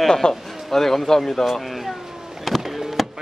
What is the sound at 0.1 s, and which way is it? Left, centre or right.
Speech, centre.